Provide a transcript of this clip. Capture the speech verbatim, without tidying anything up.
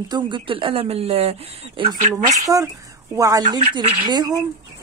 جبت القلم الفلوماستر وعلمت رجليهم.